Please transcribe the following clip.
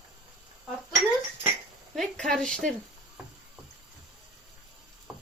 Attınız ve karıştırın.